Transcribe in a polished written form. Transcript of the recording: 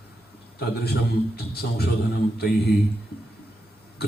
तादृशं संशोधनं तैः।